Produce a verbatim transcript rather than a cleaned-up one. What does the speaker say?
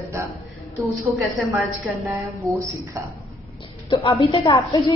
तो उसको कैसे मर्ज करना है वो सीखा। तो अभी तक आपका जो।